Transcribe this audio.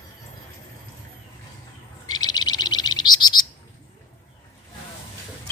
(no speech)